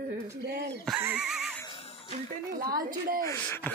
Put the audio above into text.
चुड़ैल। उल्टे नहीं, लाल चुड़ैल।